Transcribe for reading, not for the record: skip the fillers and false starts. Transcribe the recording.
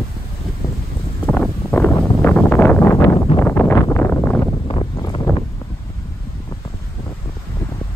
(no speech)